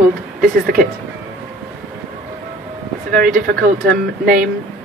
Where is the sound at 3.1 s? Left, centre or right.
Right.